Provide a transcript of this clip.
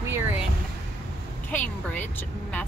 We are in Cambridge,